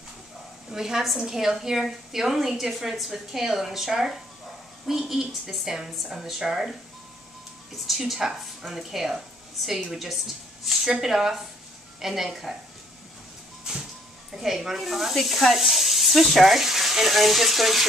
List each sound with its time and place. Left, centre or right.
0.7 s a woman's voice: centre
7.7 s a woman's voice: centre
13.7 s vehicle: centre
14.3 s speech: centre